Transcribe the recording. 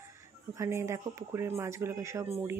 ওখানে দেখো পুকুরের মাছগুলোকে সব মুড়ি।